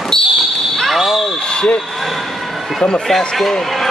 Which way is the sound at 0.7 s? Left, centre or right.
Centre.